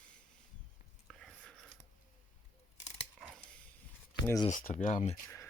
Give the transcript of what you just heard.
Nie zostawiamy.